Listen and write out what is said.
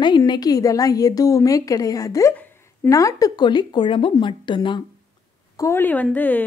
இன்றைக்கி இதெல்லாம் எதுவுமே கிடையாது, நாட்டுக்கோழி குழம்பு மட்டும்தான். கோழி வந்து